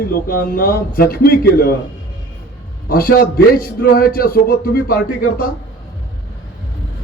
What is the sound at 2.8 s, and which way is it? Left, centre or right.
A man's voice, left.